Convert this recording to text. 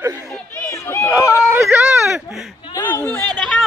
Oh, God. No, we were at the house.